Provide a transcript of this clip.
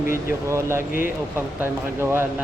Video ko lagi upang tayo makagawa.